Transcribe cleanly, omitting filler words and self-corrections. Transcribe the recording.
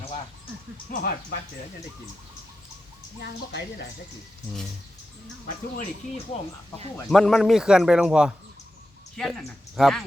ว่าเมื่อวัดเสือยังได้กิน ย่างบ่ไกลได้หลายสักที บัดทุกมื้อนี่ขี้โค้งพระคู่ มันมีเขื่อนไปหลวงพ่อ เขียนนั่นน่ะ ครับ ย่าง